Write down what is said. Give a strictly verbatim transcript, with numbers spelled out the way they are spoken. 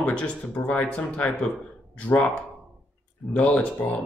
But just to provide some type of drop knowledge bomb.